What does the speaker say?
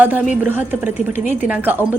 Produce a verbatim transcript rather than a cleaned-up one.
ಬಾದಾಮಿ ಬೃಹತ್ ಪ್ರತಿಭಟನೆ ದಿನಾಂಕ.